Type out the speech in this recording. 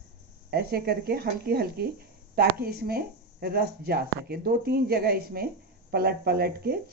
ऐसे करके हल्की हल्की, ताकि इसमें रस जा सके। 2-3 जगह इसमें पलट पलट के।